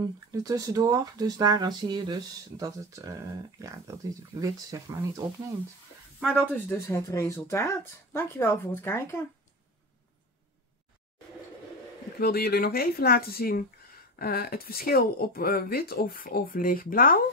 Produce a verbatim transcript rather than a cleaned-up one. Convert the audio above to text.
Er tussendoor. Dus daaraan zie je dus dat het, uh, ja, dat het wit zeg maar niet opneemt. Maar dat is dus het resultaat. Dankjewel voor het kijken. Ik wilde jullie nog even laten zien uh, het verschil op uh, wit of, of lichtblauw.